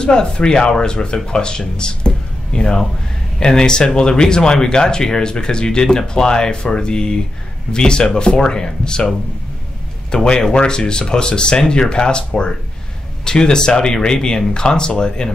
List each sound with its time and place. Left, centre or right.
0.0 s speech: left
10.1 s speech: centre